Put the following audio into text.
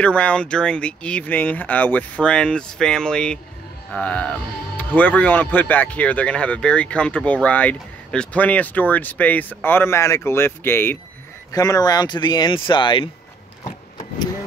Around during the evening with friends, family, whoever you want to put back here, they're going to have a very comfortable ride. There's plenty of storage space, automatic lift gate. Coming around to the inside.